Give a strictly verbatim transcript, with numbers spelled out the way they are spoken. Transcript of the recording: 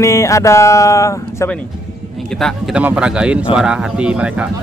Ini ada siapa ini? Ini kita kita memperagain suara hati mereka.